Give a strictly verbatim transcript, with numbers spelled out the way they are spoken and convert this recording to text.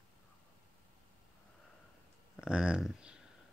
And then.